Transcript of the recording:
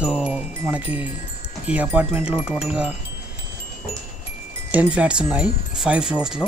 So మనకి ఈ అపార్ట్మెంట్లో టోటల్గా 10 ఫ్లాట్స్ ఉన్నాయి 5 ఫ్లోర్స్లో.